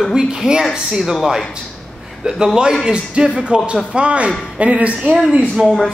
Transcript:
We can't see the light. The light is difficult to find, and it is in these moments.